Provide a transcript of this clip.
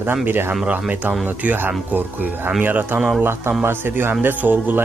Biri hem rahmeti anlatıyor hem korkuyu. Hem yaratan Allah'tan bahsediyor hem de sorgulayan.